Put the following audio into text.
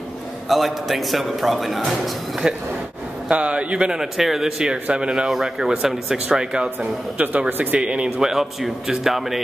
I like to think so, but probably not. You've been on a tear this year, 7-0 record with 76 strikeouts and just over 68 innings. What helps you just dominate